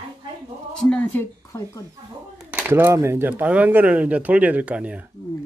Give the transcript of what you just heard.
진한색 거의 것. 그 다음에 이제 빨간 거를 이제 돌려야 될 거 아니야.